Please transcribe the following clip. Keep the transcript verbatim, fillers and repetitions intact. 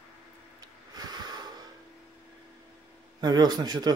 Na wiosnę się trochę.